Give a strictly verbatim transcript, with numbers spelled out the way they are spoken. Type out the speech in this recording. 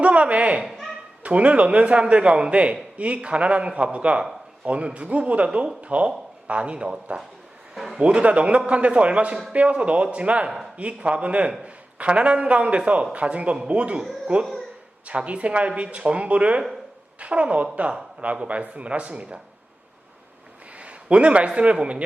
헌금함에 돈을 넣는 사람들 가운데 이 가난한 과부가 어느 누구보다도 더 많이 넣었다. 모두 다 넉넉한 데서 얼마씩 떼어서 넣었지만 이 과부는 가난한 가운데서 가진 것 모두, 곧 자기 생활비 전부를 털어 넣었다라고 말씀을 하십니다. 오늘 말씀을 보면요.